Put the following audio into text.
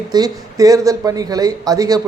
தேர்தல் பணிகளை அதிக.